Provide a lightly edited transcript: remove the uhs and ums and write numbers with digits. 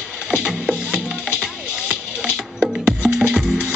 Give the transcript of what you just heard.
(no speech)